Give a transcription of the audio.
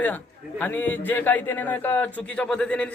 आणि जे काही त्याने नाही का चुकीच्या पद्धतीने.